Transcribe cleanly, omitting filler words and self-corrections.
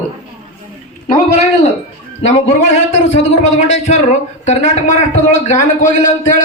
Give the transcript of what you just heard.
ನಮಗೆ ಬರಂಗಿಲ್ಲ. ನಮ್ಮ ಗುರುಗಳು ಹೇಳ್ತಾರೆ, ಸದ್ಗುರು ಮದಗೊಂಡೇಶ್ವರರು ಕರ್ನಾಟಕ ಮಹಾರಾಷ್ಟ್ರದೊಳಗೆ ಗಾನಕ್ಕೆ ಹೋಗಿಲ್ಲ ಅಂತೇಳಿ.